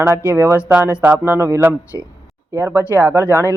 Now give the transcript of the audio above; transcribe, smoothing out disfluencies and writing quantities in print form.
નાણાકીય વ્યવસ્થા અને સ્થાપનાનો વિલંબ છે. ત્યાર પછી આગળ જાણી.